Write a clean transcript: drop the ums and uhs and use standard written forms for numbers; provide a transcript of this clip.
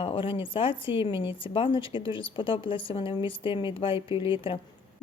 Організації. Мені ці баночки дуже сподобалися, вони вмістимі 2,5 літра.